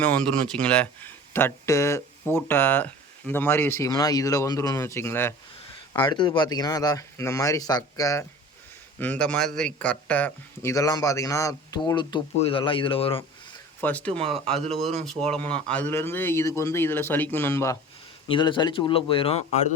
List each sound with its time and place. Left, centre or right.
0.0 s speech: centre
13.8 s speech: centre
14.1 s speech: right
15.0 s speech: centre; by 19.7 s left